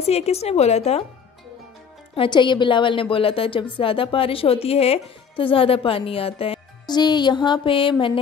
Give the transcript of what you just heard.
ये किसने बोला था? अच्छा, ये बिलावल ने बोला था जब ज़्यादा बारिश होती है तो ज़्यादा पानी आता है। जी यहाँ पे मैंने।